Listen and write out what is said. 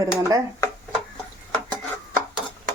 വരുന്നുണ്ട്.